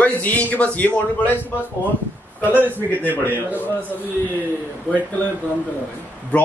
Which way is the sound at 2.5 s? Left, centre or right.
Right.